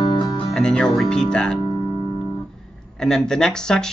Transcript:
And then you'll repeat that. And then the next section.